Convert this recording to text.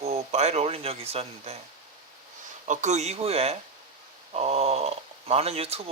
파일을 올린 적이 있었는데 그 이후에 많은 유튜버.